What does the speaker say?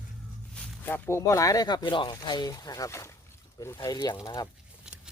กับปลูกบ่หลายได้ครับพี่น้องไทยนะครับ เป็นไทยเลี้ยงนะครับ